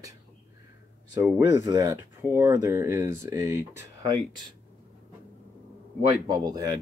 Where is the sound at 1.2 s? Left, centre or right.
Centre.